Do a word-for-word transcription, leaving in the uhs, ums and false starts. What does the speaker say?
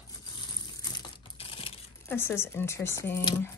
This is interesting.